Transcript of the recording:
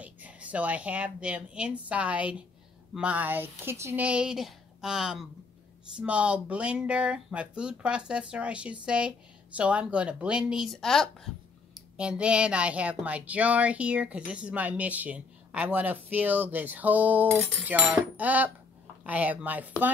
So I have them inside my KitchenAid small blender, my food processor, I should say. So I'm going to blend these up. And then I have my jar here because this is my mission. I want to fill this whole jar up. I have my funnel.